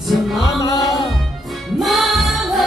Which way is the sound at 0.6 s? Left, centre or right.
Left.